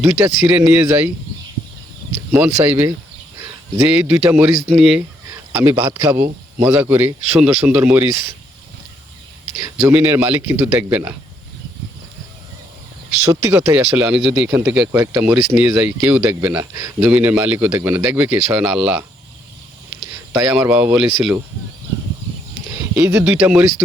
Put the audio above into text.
দুইটা ছিঁড়ে নিয়ে যাই, মন চাইবে যে এই দুইটা মরিচ নিয়ে আমি ভাত খাবো মজা করে, সুন্দর সুন্দর মরিচ। জমিনের মালিক কিন্তু দেখবে না। সত্যি কথাই আসলে আমি যদি এখান থেকে কয়েকটা মরিচ নিয়ে যাই, কেউ দেখবে না, জমিনের মালিকও দেখবে না, দেখবে কে? স্বয়ং আল্লাহ। তাই আমার বাবা বলেছিল, এই যে দুইটা মরিচ।